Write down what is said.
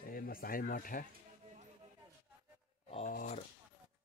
ये मसाही मठ है और।